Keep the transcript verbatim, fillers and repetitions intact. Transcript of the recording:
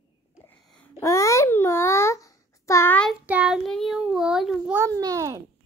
I'm a five thousand year old woman.